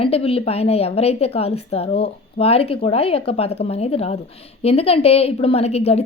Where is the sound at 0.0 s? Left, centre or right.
Left.